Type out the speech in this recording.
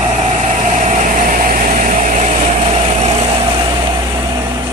(no speech)